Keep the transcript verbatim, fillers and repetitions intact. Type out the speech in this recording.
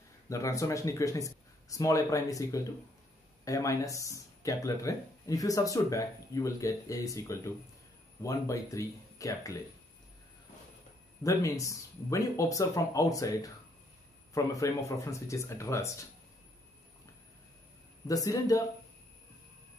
The transformation equation is small a prime is equal to a minus capital letter A. And if you substitute back, you will get A is equal to one by three capital A. That means when you observe from outside, from a frame of reference which is at rest, the cylinder